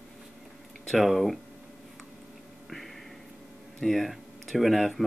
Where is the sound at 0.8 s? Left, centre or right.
Centre.